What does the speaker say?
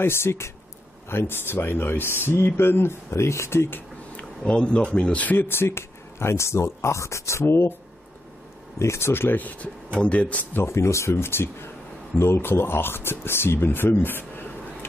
30, 1297, richtig. Und noch minus 40, 1082, nicht so schlecht. Und jetzt noch minus 50, 0,875.